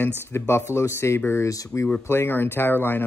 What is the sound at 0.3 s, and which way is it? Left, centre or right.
Speech, left.